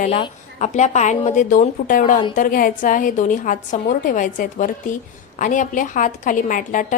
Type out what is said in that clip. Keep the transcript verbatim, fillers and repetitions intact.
आपल्या पायांमध्ये दोन फुटा एवढं अंतर घ्यायचं आहे. दोन्ही हात समोर ठेवायचे आहेत वरती आणि आपले हात खाली मॅटला.